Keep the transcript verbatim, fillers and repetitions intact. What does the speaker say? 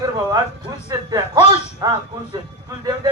भाऊ आज खुश आहेत त्या. खुश. हा, खुश आहेत. तुला देव.